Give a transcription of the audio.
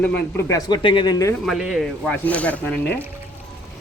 ఇప్పుడు బ్రష్ కొట్టాం కదండి, మళ్ళీ వాషింగ్లో పెడుతున్నానండి.